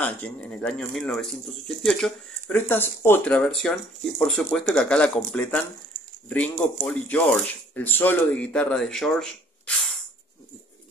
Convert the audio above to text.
Imagine en el año 1988, pero esta es otra versión y por supuesto que acá la completan Ringo, Paul y George. El solo de guitarra de George.